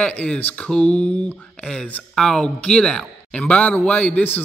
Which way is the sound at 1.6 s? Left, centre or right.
Centre.